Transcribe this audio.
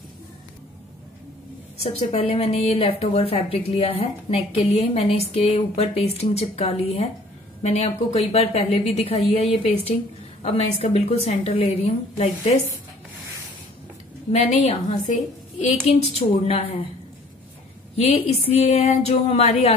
सबसे पहले मैंने ये left over fabric लिया है नेक के लिए। मैंने इसके ऊपर पेस्टिंग चिपका ली है। मैंने आपको कई बार पहले भी दिखाई है ये पेस्टिंग। अब मैं इसका बिल्कुल सेंटर ले रही हूँ लाइक this. मैंने यहाँ से 1 इंच छोड़ना है। ये इसलिए है जो हमारी